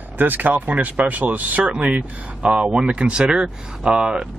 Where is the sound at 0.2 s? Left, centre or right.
Right.